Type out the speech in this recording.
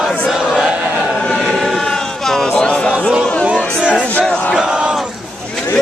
По забутих стежках.